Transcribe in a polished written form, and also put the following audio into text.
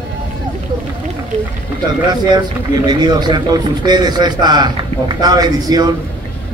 Muchas gracias, bienvenidos sean todos ustedes a esta octava edición.